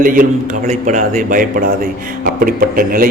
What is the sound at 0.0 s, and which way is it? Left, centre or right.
A man's voice, right.